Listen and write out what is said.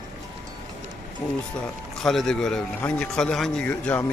Usta kalede görevli. Hangi kale hangi cami?